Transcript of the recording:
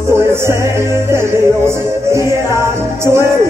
Es el de Dios y el ancho el